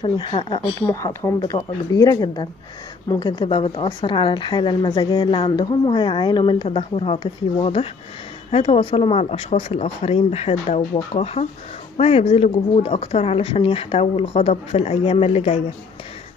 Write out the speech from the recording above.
يحققوا طموحاتهم بطاقة كبيرة جدا، ممكن تبقى بتأثر على الحالة المزاجية اللي عندهم، وهيعانوا من تدهور عاطفي واضح. هيتواصلوا مع الأشخاص الآخرين بحدة وبوقاحة، وهيبذلوا جهود أكتر علشان يحتووا الغضب في الأيام اللي جاية.